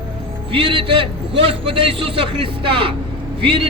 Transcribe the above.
Вірите в Господа Ісуса Христа, вірите.